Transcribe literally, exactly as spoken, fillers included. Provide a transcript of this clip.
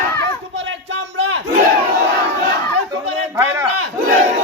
Jail সুপারের চামড়া, jail সুপারের ভাইরা। চামড়া।